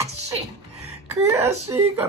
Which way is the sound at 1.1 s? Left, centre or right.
Centre.